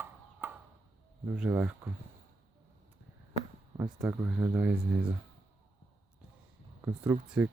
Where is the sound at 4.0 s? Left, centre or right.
Centre.